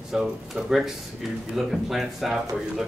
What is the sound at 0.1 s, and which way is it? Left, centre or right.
A man's voice, centre.